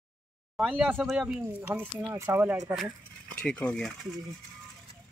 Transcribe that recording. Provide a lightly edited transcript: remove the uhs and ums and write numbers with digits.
Finally Asif भाई, अभी हम इसमें ना चावल ऐड कर रहे हैं। ठीक हो गया। जी।